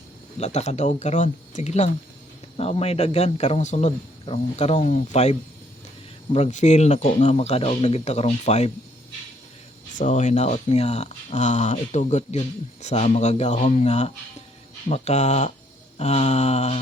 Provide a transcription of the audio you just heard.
Wala ta kadaog karon. Sige lang. Naa may daghan karong sunod, karong 5. Murag feel nako nga makadaog na gid ta karong 5. So hinaot nga itugot yun sa makagahom nga maka.